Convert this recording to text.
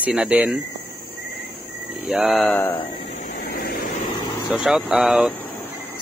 Sinaden. Yan. So shout out.